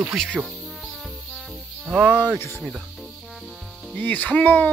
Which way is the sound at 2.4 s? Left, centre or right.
Left.